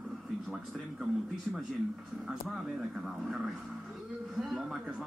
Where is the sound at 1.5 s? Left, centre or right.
Centre.